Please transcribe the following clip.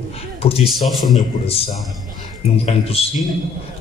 Por ti sofre meu coração, num canto sim,